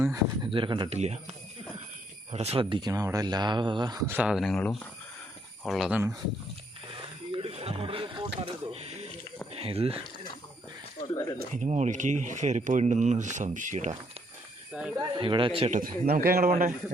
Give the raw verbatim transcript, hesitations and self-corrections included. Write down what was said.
ഇതുവരെ കണ്ടിട്ടില്ല. അവിടെ ശ്രദ്ധിക്കണം, അവിടെ എല്ലാ വക സാധനങ്ങളും ഉള്ളതാണ്. ഇത് ഇനി മുകളിലേക്ക് കയറിപ്പോയിട്ടുണ്ടെന്ന് സംശയട്ടാ. ഇവിടെ ചേട്ടൻ നമുക്ക് എങ്ങോട്ട് പോണ്ടേ?